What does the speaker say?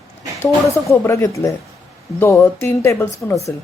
थोडंसं खोबरं घेतलं आहे, 3 टेबलस्पून असेल.